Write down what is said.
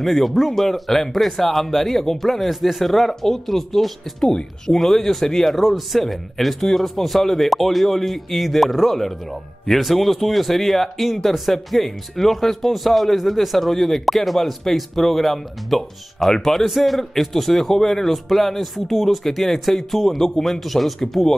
Medio Bloomberg, la empresa andaría con planes de cerrar otros dos estudios. Uno de ellos sería Roll 7, el estudio responsable de OlliOlli y de Rollerdrome. Y el segundo estudio sería Intercept Games, los responsables del desarrollo de Kerbal Space Program 2. Al parecer, esto se dejó ver en los planes futuros que tiene Take-Two en documentos a los que pudo